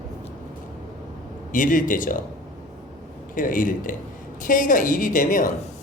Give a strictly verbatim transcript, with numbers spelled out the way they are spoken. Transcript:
일일 때죠. K가 일일 때. K가 일이 되면.